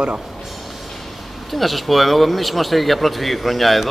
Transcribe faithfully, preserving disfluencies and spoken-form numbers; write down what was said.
Τι να σας πω, εμείς είμαστε για πρώτη χρονιά εδώ.